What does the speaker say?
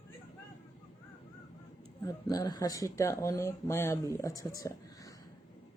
আপনার হাসিটা অনেক মায়াবী। আচ্ছা আচ্ছা।